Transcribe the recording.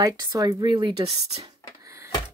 So I really just